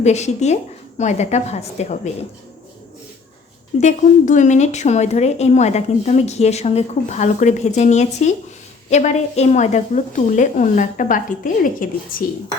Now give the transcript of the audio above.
বেশি দিয়ে ময়দাটা ভাজতে হবে। দেখুন 2 মিনিট সময় ধরে এই ময়দা কিন্তু আমি ঘিয়ের সঙ্গে খুব ভালো করে ভেজে নিয়েছি। এবারে এই ময়দাগুলো তুলে অন্য একটা বাটিতে রেখে দিচ্ছি।